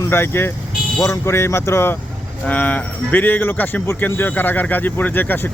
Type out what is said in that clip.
রায়কে বরণ করে এইমাত্র বেরিয়ে গেল কাশিমপুর কেন্দ্রীয় কারাগার, গাজীপুরের যে।